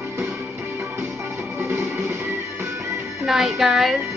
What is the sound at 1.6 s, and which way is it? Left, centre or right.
Music, right.